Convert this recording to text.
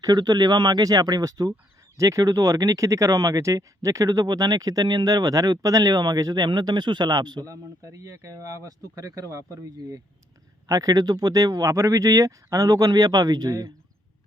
ખેડૂતો લેવા માગે છે આપણી વસ્તુ, જે ખેડૂતો ઓર્ગેનિક ખેતી કરવા માગે છે, જે ખેડૂતો પોતાના ખેતરની અંદર વધારે ઉત્પાદન લેવા માગે છે, તો એમને તમે શું સલાહ આપશો? ભલામણ કરીએ કે આ વસ્તુ ખરેખર વાપરવી જોઈએ. આ ખેડૂતો પોતે વાપરવી જોઈએ અને લોકોને બી અપાવવી જોઈએ.